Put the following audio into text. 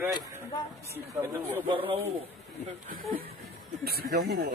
Да. Это все Барнаулу. Психанула.